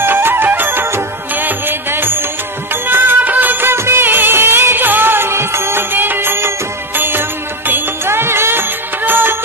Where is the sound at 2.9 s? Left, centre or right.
Right.